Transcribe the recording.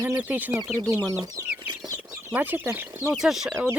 Генетично придумано. Бачите? Ну це ж один.